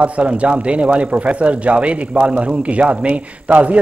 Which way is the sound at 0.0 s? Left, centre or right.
Right.